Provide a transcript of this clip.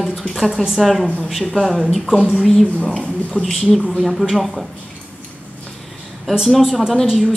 Des trucs très très sales, genre, je sais pas, du cambouis ou des produits chimiques, vous voyez un peu le genre quoi. Sinon sur internet j'ai vu